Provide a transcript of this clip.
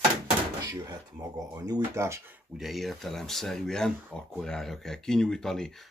És jöhet maga a nyújtás, ugye értelemszerűen akkorára kell kinyújtani,